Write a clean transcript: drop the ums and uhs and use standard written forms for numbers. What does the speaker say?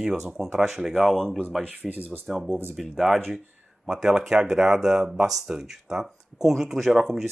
Um contraste legal, ângulos mais difíceis, você tem uma boa visibilidade, uma tela que agrada bastante, tá? O conjunto no geral, como disse,